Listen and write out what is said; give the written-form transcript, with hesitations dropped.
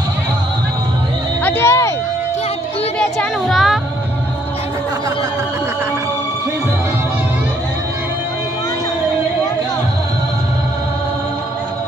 अरे क्या तू बेचैन हो रहा?